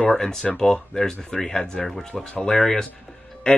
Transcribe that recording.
Short and simple. There's the three heads there, which looks hilarious.